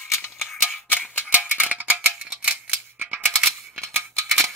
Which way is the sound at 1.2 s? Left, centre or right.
Right.